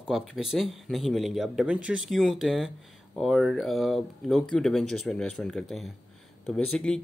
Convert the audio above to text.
आपको आपके पैसे नहीं मिलेंगे। अब डिबेंचर्स क्यों होते हैं और लोग क्यों डिबेंचर्स में इन्वेस्टमेंट करते हैं? तो बेसिकली।